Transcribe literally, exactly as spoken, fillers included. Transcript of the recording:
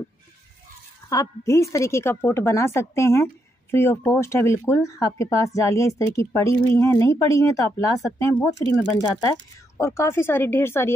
आप भी इस तरीके का पोट बना सकते हैं, free of cost है बिल्कुल। आपके पास जालियाँ इस तरह की पड़ी हुई हैं, नहीं पड़ी हुई हैं तो आप ला सकते हैं, बहुत फ्री में बन जाता है। और काफ़ी सारी ढेर सारी।